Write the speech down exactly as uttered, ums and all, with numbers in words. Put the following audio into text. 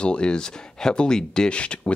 Is heavily dished with.